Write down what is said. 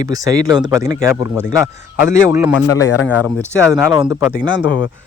இப்போ சைடில் வந்து பார்த்திங்கன்னா கேப் இருக்கும் பார்த்தீங்களா, அதுலேயே உள்ள மண்ணெல்லாம் இறங்க ஆரம்பிச்சிருச்சு. அதனால வந்து பார்த்திங்கன்னா அந்த